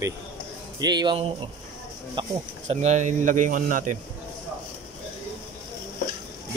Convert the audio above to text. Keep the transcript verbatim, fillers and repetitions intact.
Sige, iwan mo. Ako, saan nga nilagay yung ano natin?